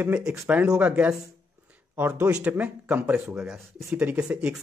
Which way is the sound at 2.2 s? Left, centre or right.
Right.